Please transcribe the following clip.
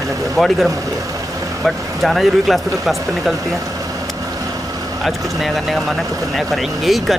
लगी है, बॉडी गर्म हो गई है, बट जाना जरूरी क्लास पे, तो क्लास पे निकलती है। आज कुछ नया करने का मन है तो फिर नया करेंगे ही।